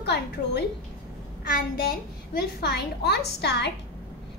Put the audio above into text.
Control and then we'll find on start.